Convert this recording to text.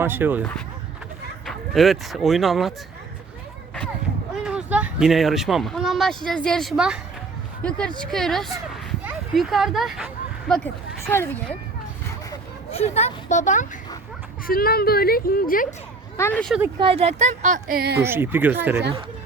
Şey oluyor. Evet, oyunu anlat. Oyunumuzda Yine yarışma mı? Bundan başlayacağız yarışma. Yukarı çıkıyoruz. Yukarıda bakın şöyle bir gelin. Şuradan babam şundan böyle inecek. Ben de şuradaki kaydıraktan Dur şu ipi gösterelim. kayacağım.